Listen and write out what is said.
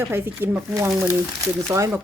ไผสิกินบักม่วงมื้อนี้กินซอยบัก